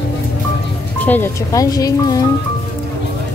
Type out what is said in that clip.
Chơi giờ cho cái gì nữa.